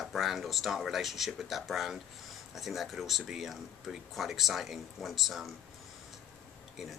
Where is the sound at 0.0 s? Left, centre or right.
Centre.